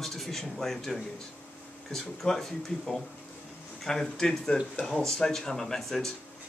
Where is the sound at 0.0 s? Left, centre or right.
Centre.